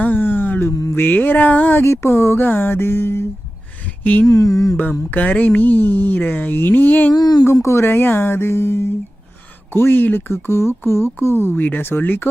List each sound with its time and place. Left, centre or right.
0.0 s a sound: left
0.9 s speech: left
1.8 s speech: left
2.4 s speech: left
4.0 s a sound: left
4.3 s mantra: left
4.8 s speech: left
7.1 s speech: left
7.5 s speech: left
11.4 s speech: left